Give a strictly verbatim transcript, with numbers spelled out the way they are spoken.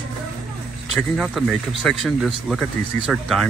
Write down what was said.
Checking out the makeup section, just look at these. These are diamond.